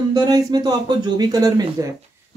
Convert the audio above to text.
सुंदर है, इसमें तो आपको जो भी कलर मिल जाए।